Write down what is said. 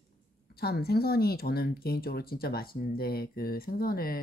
참 생선이 저는 개인적으로 진짜 맛있는데 그 생선을.